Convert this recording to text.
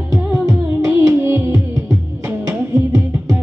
മണിയേ. Shahid.